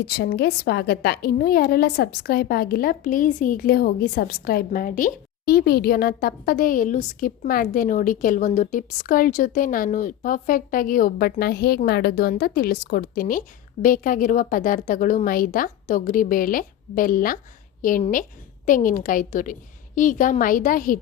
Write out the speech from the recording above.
ಕಿಚನ್ಗೆ ಸ್ವಾಗತ. ಇನ್ನೂ ಯಾರೆಲ್ಲ ಸಬ್ಸ್ಕ್ರೈಬ್ ಆಗಿಲ್ಲ, ಪ್ಲೀಸ್ ಈಗಲೇ ಹೋಗಿ ಸಬ್ಸ್ಕ್ರೈಬ್ ಮಾಡಿ. ಈ ವಿಡಿಯೋನ ತಪ್ಪದೇ ಎಲ್ಲೂ ಸ್ಕಿಪ್ ಮಾಡದೆ ನೋಡಿ. ಕೆಲವೊಂದು ಟಿಪ್ಸ್ಗಳ ಜೊತೆ ನಾನು ಪರ್ಫೆಕ್ಟಾಗಿ ಒಬ್ಬಟ್ಟನ್ನ ಹೇಗೆ ಮಾಡೋದು ಅಂತ ತಿಳಿಸ್ಕೊಡ್ತೀನಿ. ಬೇಕಾಗಿರುವ ಪದಾರ್ಥಗಳು: ಮೈದಾ, ತೊಗರಿಬೇಳೆ, ಬೆಲ್ಲ, ಎಣ್ಣೆ, ತೆಂಗಿನಕಾಯಿ ತುರಿ. ಈಗ ಮೈದಾ ಹಿಟ್ಟು.